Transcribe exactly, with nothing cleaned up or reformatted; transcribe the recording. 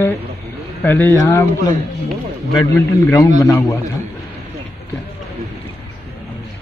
पहले यहाँ मतलब बैडमिंटन ग्राउंड बना हुआ था। क्या?